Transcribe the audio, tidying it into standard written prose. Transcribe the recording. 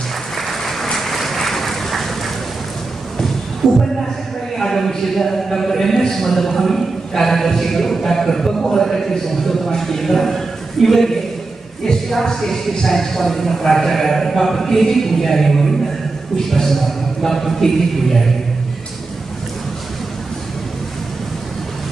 ಉಪನ್ಯಾಸಕರಾಗಿ ಆಗಮಿಸಿದ doctor MS Madabhavi, ಕಾರ್ಯದರ್ಶಿಗಳು, doctor Phagu Halakatti ಸಂಶೋಧನಾ ಕೇಂದ್ರ, ಇವರಿಗೆ SPRCSP science ಕಾಲೇಜಿನ ಪ್ರಾಚಾರ್ಯರಾದ doctor KG Poojary ಅವರಿಂದ ಪುಷ್ಪ ಸಮರ್ಪಣೆ. Doctor KG Poojary.